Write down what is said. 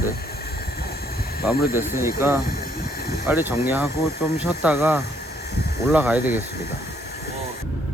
마무리 됐으니까 빨리 정리하고 좀 쉬었다가 올라가야 되겠습니다.